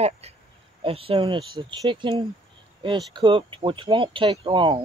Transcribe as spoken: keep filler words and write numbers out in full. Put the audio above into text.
As soon as the chicken is cooked, which won't take long.